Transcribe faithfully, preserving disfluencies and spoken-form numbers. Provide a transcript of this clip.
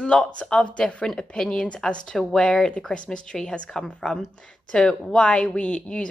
Lots of different opinions as to where the Christmas tree has come from, to why we use